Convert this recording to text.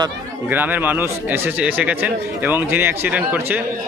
গ্রামের মানুষ এসে গেছেন এবং যিনি অ্যাক্সিডেন্ট করছে।